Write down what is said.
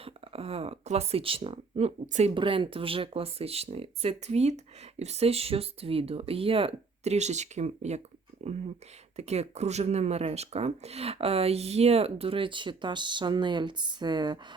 Класична. Ну, цей бренд вже класичний. Це твід і все, що з твіду. Є трішечки як таке кружевне мережка. Є, до речі, та Шанель, це.